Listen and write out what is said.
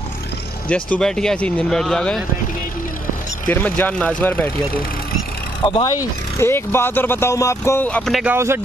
जैसे तू बैठ गया ऐसे इंजन बैठ जा गए, तेरे में जान ना इस बार बैठ गया तू। और भाई एक बात और बताऊं मैं आपको, अपने गांव से।